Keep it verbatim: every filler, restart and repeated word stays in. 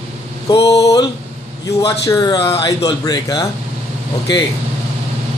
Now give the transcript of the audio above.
Cole, you watch your uh, idol break, ha? Okay.